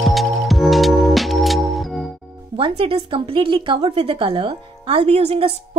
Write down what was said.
Once it is completely covered with the color, I'll be using a